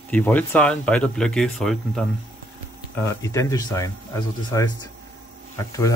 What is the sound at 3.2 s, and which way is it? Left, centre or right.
Speech, centre.